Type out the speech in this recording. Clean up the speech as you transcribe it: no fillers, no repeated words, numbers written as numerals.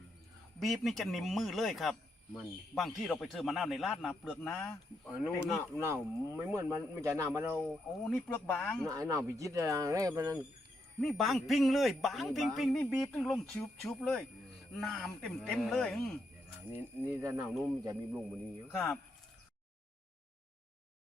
บีบนี่จะนิ่มมือเลยครับ มัน บางที่เราไปซื้อมะนาวในลาดนะเปลือกหนา นู้นน้ำไม่เหมือนมันไม่ใช่น้ำมันเรา โอ้นี่เปลือกบาง น้ำพิจิตรอะไรแบบนั้น นี่บางพิงเลย บางพิงพิงนี่บีบถึงลงชุบชุบเลยน้ำเต็มเต็มเลย นี่ถ้าน้ำนุ่มจะมีลงบนนี้ ครับ